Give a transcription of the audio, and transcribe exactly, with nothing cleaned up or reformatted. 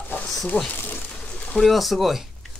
あ、すごい。これはすごい。